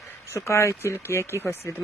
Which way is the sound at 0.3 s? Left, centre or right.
Left.